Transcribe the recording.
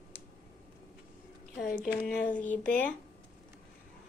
Gördüğünüz gibi.